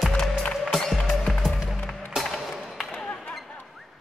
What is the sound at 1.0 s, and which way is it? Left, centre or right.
Music, centre.